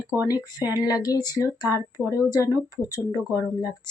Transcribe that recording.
অনেক ফ্যান লাগিয়েছিল, তারপরেও যেন প্রচণ্ড গরম লাগছে।